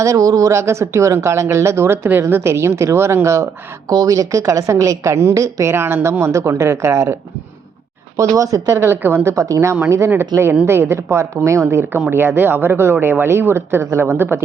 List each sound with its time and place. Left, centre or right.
0.0 s a woman's voice: right
8.8 s speech: right
9.3 s a woman's voice: right
10.7 s speech: right